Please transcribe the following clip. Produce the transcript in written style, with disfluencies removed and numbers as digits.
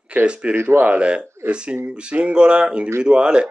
che è spirituale, è singola, individuale.